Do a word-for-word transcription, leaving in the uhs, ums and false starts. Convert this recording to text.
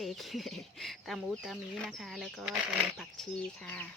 ขี้เหร่ตาหมูตาหมีนะคะ แล้วก็จะมีผักชีค่ะ